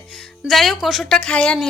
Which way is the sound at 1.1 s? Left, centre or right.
Left.